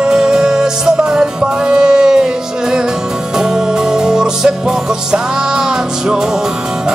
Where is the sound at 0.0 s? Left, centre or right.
Centre.